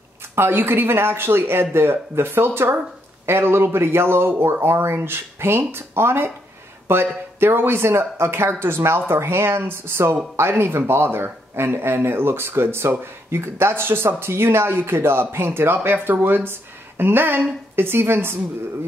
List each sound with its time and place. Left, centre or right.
0.4 s speech: right